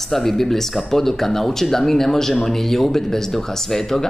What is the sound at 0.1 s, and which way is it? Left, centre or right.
Speech, centre.